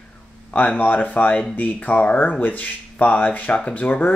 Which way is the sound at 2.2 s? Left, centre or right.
Left.